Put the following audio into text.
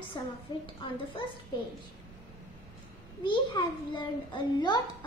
Some of it on the first page. We have learned a lot.